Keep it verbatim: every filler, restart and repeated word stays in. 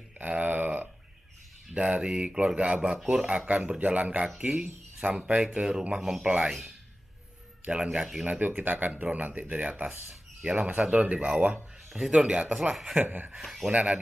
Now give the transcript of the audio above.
Uh, dari keluarga Abakur akan berjalan kaki sampai ke rumah mempelai. Jalan kaki. Nah, itu kita akan drone nanti dari atas. Yalah, masa drone di bawah? Pasti drone di atas lah. Kemudian ada.